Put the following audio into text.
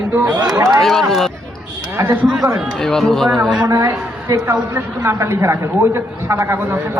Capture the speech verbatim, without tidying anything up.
কিন্তু এইবার বোঝা আচ্ছা, শুরু করেন। শুরু এবার বোঝা করেন। আমার যাবে। মনে হয় কেকটা উঠলে শুধু নামটা লিখে রাখেন, ওই যে সাদা কাগজ আছে।